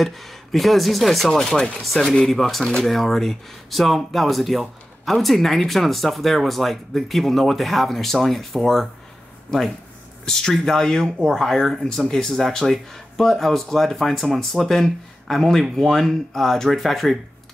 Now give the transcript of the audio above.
Because these guys sell like 70, 80 bucks on eBay already. So that was the deal. I would say 90% of the stuff there was like the people know what they have and they're selling it for like street value or higher in some cases actually. But I was glad to find someone slipping. I'm only one Droid Factory.